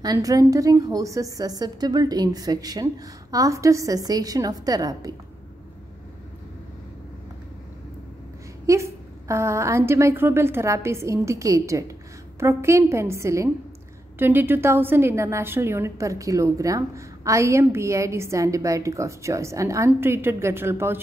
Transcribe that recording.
And rendering horses susceptible to infection after cessation of therapy. If antimicrobial therapy is indicated, procaine penicillin 22,000 international unit per kilogram, IMBID is the antibiotic of choice, and untreated guttural pouch